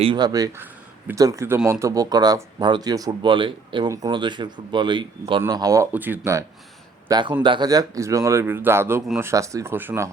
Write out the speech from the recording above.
এইভাবে বিতর্কিত মন্তব্য করা ভারতীয় ফুটবলে এবং কোনো দেশের ফুটবলেই গণ্য হওয়া উচিত নয়। তা এখন দেখা যাক ইস্টবেঙ্গলের বিরুদ্ধে আদৌ কোনো শাস্তির ঘোষণা।